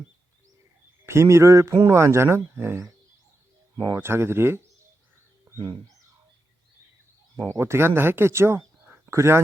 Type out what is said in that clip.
비밀을 폭로한 자는 뭐 자기들이 뭐 어떻게 한다 했겠죠. 그래.